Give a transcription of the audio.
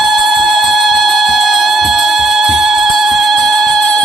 (no speech)